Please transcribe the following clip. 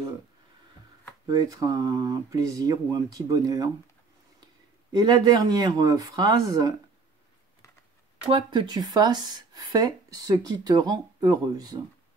peut être un plaisir ou un petit bonheur. Et la dernière phrase, quoi que tu fasses, fais ce qui te rend heureuse.